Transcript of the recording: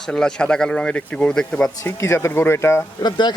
মাশাআল্লাহ, সাদা কালো রঙের একটি গরু দেখতে পাচ্ছি। কি জাতের গরু এটা? এটা।